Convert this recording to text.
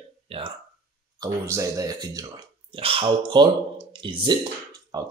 Yeah, qabow zaid ayaa ka jiro. How cold is it?